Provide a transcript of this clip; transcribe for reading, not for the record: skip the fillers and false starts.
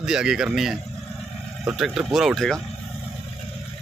आगे करनी है तो ट्रैक्टर पूरा उठेगा।